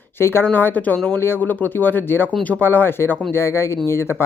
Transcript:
সেই কারণে হয়তো চন্দ্রমল্লিকাগুলো প্রতি বছর যেরকম ঝোপালো হয় সেরকম জায়গায় নিয়ে যেতে পারে।